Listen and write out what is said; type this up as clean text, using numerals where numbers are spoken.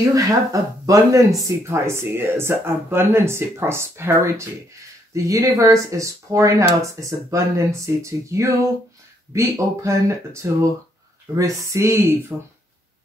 You have abundancy, Pisces, abundancy, prosperity. The universe is pouring out its abundancy to you. Be open to receive.